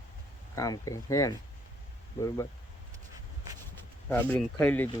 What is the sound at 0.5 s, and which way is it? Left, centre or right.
Speech, centre.